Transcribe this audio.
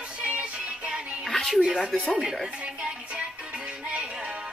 I actually really like this song.